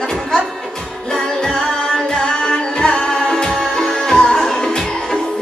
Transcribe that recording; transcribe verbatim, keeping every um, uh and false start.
אנחנו כאן. לה לה לה לה.